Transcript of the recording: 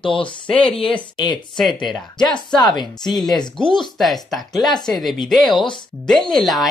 Series, etc. Ya saben, si les gusta esta clase de videos, denle like.